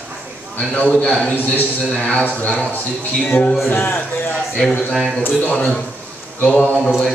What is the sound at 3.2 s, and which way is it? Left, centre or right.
Speech, left.